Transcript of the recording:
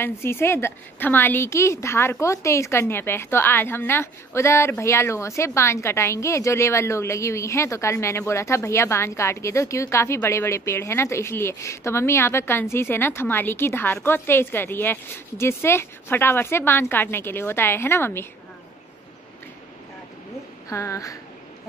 कंसी से थमाली की धार को तेज करने पे। तो आज हम ना उधर भैया लोगों से बांज कटाएंगे, जो लेबर लोग लगी हुई हैं। तो कल मैंने बोला था भैया बांज काट के दो, क्योंकि काफ़ी बड़े बड़े पेड़ हैं ना, तो इसलिए। तो मम्मी यहाँ पे कंसी से ना थमाली की धार को तेज कर रही है, जिससे फटाफट से बांज काटने के लिए होता है ना मम्मी? हाँ।